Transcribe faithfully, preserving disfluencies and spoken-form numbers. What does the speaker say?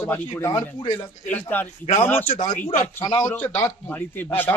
বাড়ি করে নিলেন। দাঁড়পুর এলাকা, এই তার ইতিহাস, গ্রাম হচ্ছে দাঁড়পুর আর এই তার চিত্র, থানা হচ্ছে দাদপুর। বাড়িতে বিশাল।